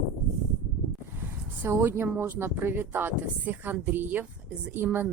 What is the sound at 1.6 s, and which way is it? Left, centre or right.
A woman's voice, right.